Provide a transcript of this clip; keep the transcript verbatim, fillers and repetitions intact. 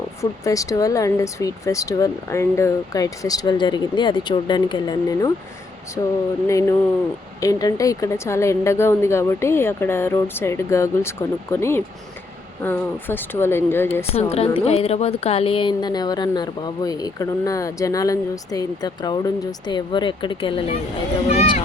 Food festival and sweet festival and kite festival జరిగింది. అది చూడడానికి వెళ్ళాను నేను. సో నేను ఏంటంటే ఇక్కడ చాలా ఎండగా ఉంది కాబట్టి అక్కడ road side goggles కొనుక్కొని ఫెస్టివల్ ఎంజాయ్ చేస్తాను. సంక్రాంతికి హైదరాబాద్ ఖాళీ అయిందని ఎవరన్నారు బాబోయ్. ఇక్కడ ఉన్న జనాలను చూస్తే, ఇంత క్రౌడ్ని చూస్తే ఎవరు ఎక్కడికి వెళ్ళలేదు. హైదరాబాద్.